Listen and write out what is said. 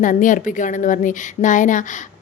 നന്ദി അർപ്പിക്കുകയാണെന്ന് പറഞ്ഞ് നയന.